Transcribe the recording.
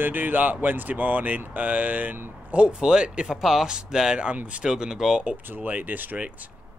To do that Wednesday morning, and hopefully if I pass, then I'm still going to go up to the Lake District.